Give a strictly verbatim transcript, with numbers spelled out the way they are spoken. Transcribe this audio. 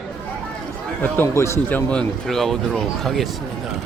어떤 곳인지 한번 들어가 보도록 하겠습니다.